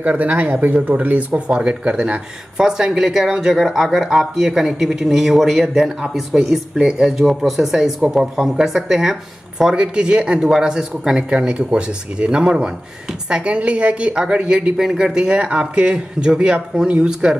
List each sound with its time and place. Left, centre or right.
0.0 s a man's voice: right; by 17.4 s centre